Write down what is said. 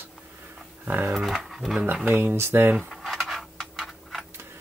And then that means then